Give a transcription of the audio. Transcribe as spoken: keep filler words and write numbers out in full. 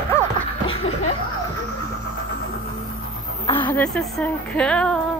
Oh, this is so cool.